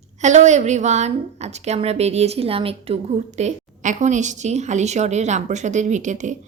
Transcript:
Hello everyone, আজকে আমরা বেরিয়েছিলাম একটু ঘুরতে। এখন এসছি হালিশহরের রামপ্রসাদের ভিটেতে।